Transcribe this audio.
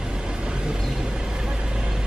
(no speech)